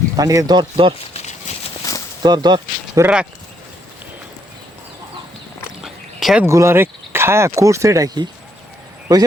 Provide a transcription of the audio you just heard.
পানি ধর ধর ধর ধর ধরে রাখ। ক্ষেত গুলারে খায়া করছে এটা কি?